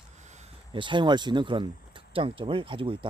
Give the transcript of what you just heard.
사용할 수 있는 그런 특장점을 가지고 있다.